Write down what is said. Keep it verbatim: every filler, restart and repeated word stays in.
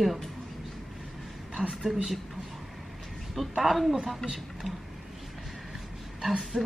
다 쓰고 싶어. 또 다른 거 사고 싶다. 다 쓰고.